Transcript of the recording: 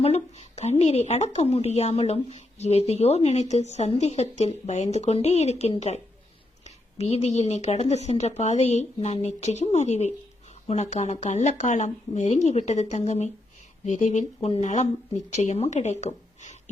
கண்ணீரை அடக்க முடியாமலும் எதையோ நினைத்து சந்தேகத்தில் பயந்து கொண்டே இருக்கின்றாய். வீதியில் நீ கடந்து சென்ற பாதையை நான் நிச்சயம் அறிவேன். உனக்கான நல்ல காலம் நெருங்கிவிட்டது தங்கமே. விரைவில் உன் நலம் நிச்சயமும் கிடைக்கும்.